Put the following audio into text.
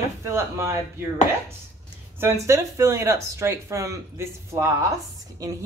I'm gonna fill up my burette. So instead of filling it up straight from this flask in